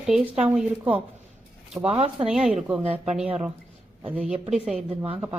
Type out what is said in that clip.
டேஸ்ட்டாகவும் இருக்கும், வாசனையாக இருக்குங்க பணியாரம். அது எப்படி செய்யுதுன்னு வாங்க.